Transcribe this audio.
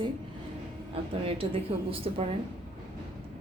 আপনারা এটা দেখেও বুঝতে পারেন।